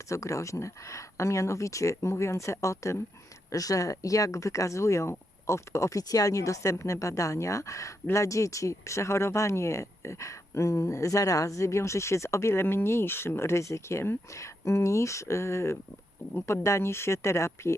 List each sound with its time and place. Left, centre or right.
0.1 s speech: left